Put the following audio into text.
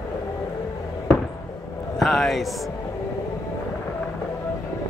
Nice.